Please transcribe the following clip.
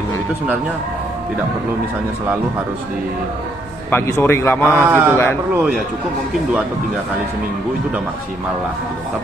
Itu sebenarnya tidak perlu misalnya selalu harus di pagi sore keramas gitu kan. Nggak perlu ya, cukup mungkin 2 atau 3 kali seminggu itu udah maksimal lah gitu.